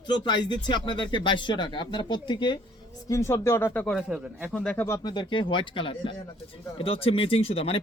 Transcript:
তো প্রাইস দিচ্ছি আপনাদেরকে 2200 টাকা। আপনারা প্রত্যেকে স্ক্রিনশট দিয়ে অর্ডারটা করে ফেলবেন। এখন দেখাবো আপনাদেরকে হোয়াইট কালারটা। এটা হচ্ছে ম্যাচিং সুতা, মানে।